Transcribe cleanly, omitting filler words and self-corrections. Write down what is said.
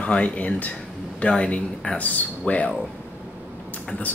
High-end dining as well. And the